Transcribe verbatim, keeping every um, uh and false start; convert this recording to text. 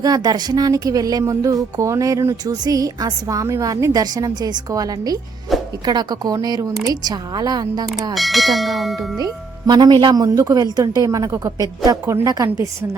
దర్శనానికి వెళ్లే ముందు కోనేరును చూసి ఆ స్వామివారిని దర్శనం చేసుకోవాలండి. ఇక్కడ ఒక కోనేరు ఉంది, చాలా అందంగా అద్భుతంగా ఉంటుంది. మనం ఇలా ముందుకు వెళ్తుంటే మనకు ఒక పెద్ద కొండ కనిపిస్తుంది.